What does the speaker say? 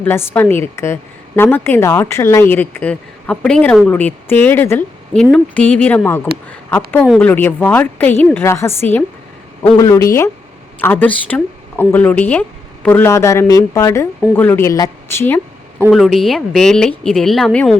Plus பண்ணியிருக்கு, நமக்கு இந்த ஆற்றல்லாம் இருக்குது அப்படிங்கிற உங்களுடைய தேடுதல் இன்னும் தீவிரமாகும். அப்போ உங்களுடைய வாழ்க்கையின் ரகசியம், உங்களுடைய அதிர்ஷ்டம், உங்களுடைய பொருளாதார மேம்பாடு, உங்களுடைய லட்சியம், உங்களுடைய வேலை, இது எல்லாமே.